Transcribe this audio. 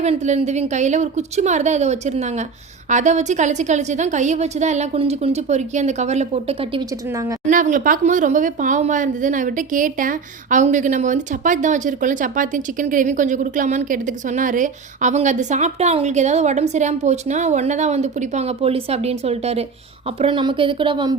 பாலைவனத்தில் இருந்தவங்க கையில் ஒரு குச்சி மாதிரி தான் ஏதோ வச்சுருந்தாங்க. அதை வச்சு கழிச்சு கழிச்சு தான் கையை வச்சு தான் எல்லாம் குனிஞ்சு குனிஞ்சு பொறுக்கி அந்த கவரில் போட்டு கட்டி வச்சுட்டு இருந்தாங்க. ஆனால் அவங்கள பார்க்கும்போது ரொம்பவே பாவமாக இருந்தது. நான் விட்டு கேட்டேன், அவங்களுக்கு நம்ம வந்து சப்பாத்தி தான் வச்சுருக்கோம்ல, சப்பாத்தியும் சிக்கன் கிரேவியும் கொஞ்சம் கொடுக்கலாமான்னு கேட்டதுக்கு சொன்னார். அவங்க அதை சாப்பிட்டு அவங்களுக்கு ஏதாவது உடம்பு சரியாமல் போச்சுன்னா ஒன்றை தான் வந்து பிடிப்பாங்க போலீஸ் அப்படின்னு சொல்லிட்டாரு. அப்புறம் நமக்கு எதுக்குடா வம்பு.